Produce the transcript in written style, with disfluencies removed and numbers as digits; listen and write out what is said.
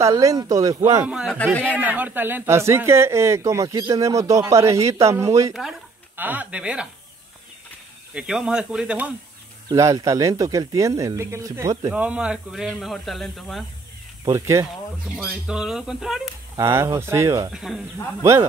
Talento de Juan. Vamos a descubrir el mejor talento. Así que como aquí tenemos dos parejitas muy... Ah, de veras. ¿Qué vamos a descubrir de Juan? El talento que él tiene, el cipote. No vamos a descubrir el mejor talento, Juan. ¿Por qué? Porque como de todo lo contrario. Ah, eso sí va. Bueno.